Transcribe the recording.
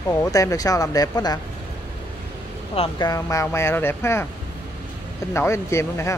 Ồ, tem được sao làm đẹp quá nè. Làm màu mè rồi đẹp ha. In nổi in chìm luôn nè ha.